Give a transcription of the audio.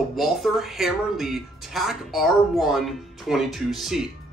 Walther Hammerli TAC R1 22C.